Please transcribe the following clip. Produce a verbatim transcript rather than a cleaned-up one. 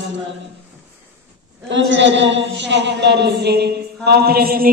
Öncədən şəhidlərimizin xatirəsini.